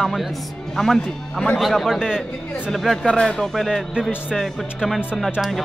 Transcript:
अमंती का birthday celebrate कर रहे हैं, तो पहले दिविश से कुछ कमेंट सुनना चाहेंगे।